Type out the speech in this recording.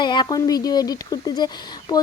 এখন video edit করতে যে।